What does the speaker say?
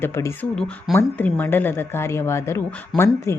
ಸಿದ್ಧಪಡಿಸುವುದು ಮಂತ್ರಿಮಂಡಲದ ಕಾರ್ಯವಾದರೂ ಮಂತ್ರಿ.